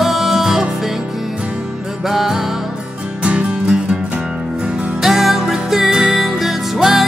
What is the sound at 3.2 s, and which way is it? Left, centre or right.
Music, right.